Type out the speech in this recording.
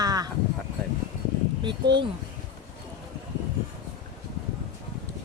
ตักใส่ มีกุ้ง